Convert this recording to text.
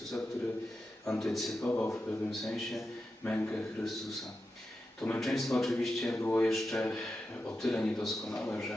Który antycypował w pewnym sensie mękę Chrystusa. To męczeństwo oczywiście było jeszcze o tyle niedoskonałe, że